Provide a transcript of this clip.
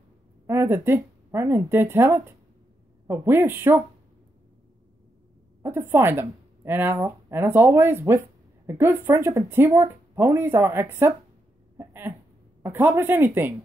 The and their talent, but we're sure to find them. And as always, with a good friendship and teamwork, ponies are accomplish anything.